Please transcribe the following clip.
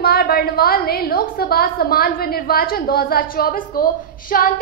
कुमार बर्नवाल ने लोकसभा सामान्य निर्वाचन 2024 को शांति।